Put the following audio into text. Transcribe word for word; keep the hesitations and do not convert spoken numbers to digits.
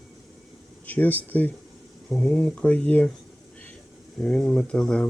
Чистий, гумка є, він металевий.